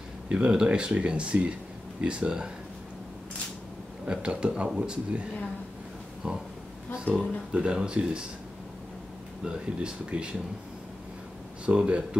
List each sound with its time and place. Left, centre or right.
0.3 s speech: centre
4.0 s speech: centre
6.2 s speech: right
7.5 s speech: centre
9.4 s speech: centre
11.6 s speech: right